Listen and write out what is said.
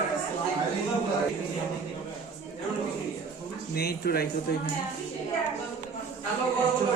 নেই, একটু রাখো তো এখানে।